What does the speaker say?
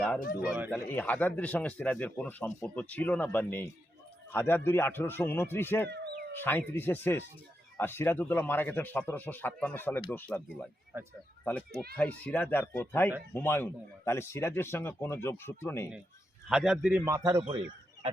দুয়ারি। তাহলে এই হাজারদুয়ারির সঙ্গে সিরাজের কোনো সম্পর্ক ছিল না বা নেই। হাজারদুয়ারি 1829-এ 37-এ শেষ, আর সিরাজউদ্দৌলা মারা গেছেন 1757 সালের 2রা জুলাই। আচ্ছা। তাহলে কোথায় সিরাজ আর কোথায় হুমায়ুন? তাহলে সিরাজের সঙ্গে কোনো যোগসূত্র নেই। হাজারদুয়ারির মাথার উপরে।